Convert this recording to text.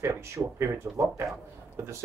Fairly short periods of lockdown, but the